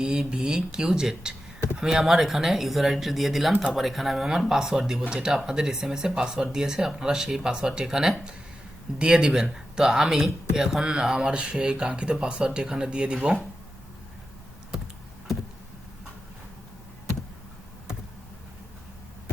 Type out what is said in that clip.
BVQZ। আমি আমার এখানে ইউজার আইডিটা দিয়ে দিলাম। তারপর এখানে আমি আমার পাসওয়ার্ড দিব, যেটা আপনাদের SMS এ পাসওয়ার্ড দিয়েছে, আপনারা সেই পাসওয়ার্ডটি এখানে দিয়ে দিবেন। তো আমি এখন আমার সেই কাঙ্ক্ষিত পাসওয়ার্ডটি এখানে দিয়ে দিব।